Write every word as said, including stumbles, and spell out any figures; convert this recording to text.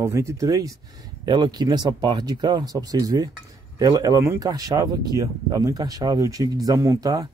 noventa e três, ela aqui nessa parte de cá, só pra vocês verem, ela, ela não encaixava aqui, ó. Ela não encaixava, eu tinha que desamontar.